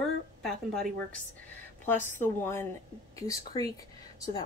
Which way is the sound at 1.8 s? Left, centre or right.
Centre.